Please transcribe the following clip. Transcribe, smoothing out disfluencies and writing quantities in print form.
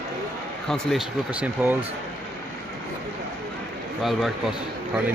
Consolation goal for St Paul's. Well worked, but partly.